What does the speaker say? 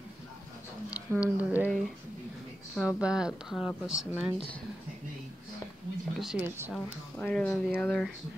And they filled that part up with cement. You can see it's lighter than the other.